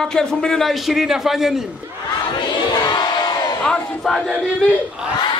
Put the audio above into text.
Mwaka 2020 afanye nini? Asifanye nini?